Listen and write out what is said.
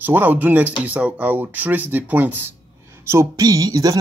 So what I'll do next is I will trace the points. So P is definitely